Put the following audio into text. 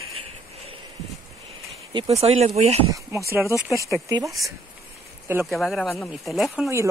Y pues hoy les voy a mostrar dos perspectivas de lo que va grabando mi teléfono y lo